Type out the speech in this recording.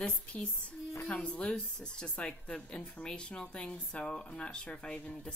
This piece comes loose. It's just like the informational thing, so I'm not sure if I even need to